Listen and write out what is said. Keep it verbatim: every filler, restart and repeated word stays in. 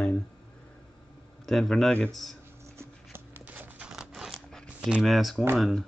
Denver Nuggets. G Mask one.